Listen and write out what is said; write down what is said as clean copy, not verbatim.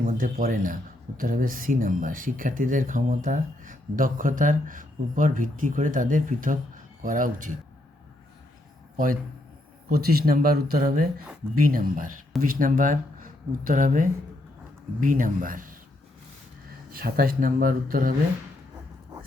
মধ্যে পড়ে না। উত্তর হবে সি নাম্বার, শিক্ষার্থীদের ক্ষমতা দক্ষতার উপর ভিত্তি করে তাদের পৃথক করা উচিত। 25 নাম্বার উত্তর হবে B number. 26 number উত্তর হবে B number. 27 number উত্তর হবে।